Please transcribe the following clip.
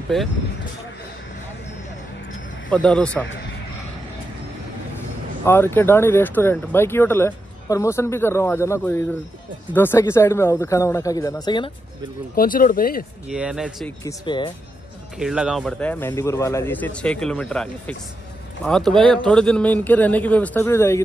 पे पधारो सा RK Dhani restaurant, bike की होटल है। प्रमोशन भी कर रहा हूँ, आ जाना कोई इधर डोसा की साइड में आओ तो खाना वाना खा के जाना, सही है ना? बिल्कुल। कौन सी रोड पे है ये? ये NH 21 पे है, खेड़ला गांव पड़ता है, मेहंदीपुर बालाजी से 6 किलोमीटर आगे फिक्स। हाँ तो भाई अब थोड़े दिन में इनके रहने की व्यवस्था भी हो जाएगी।